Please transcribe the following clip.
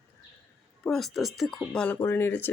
আস্তে আস্তে খুব ভালো করে নেড়ে।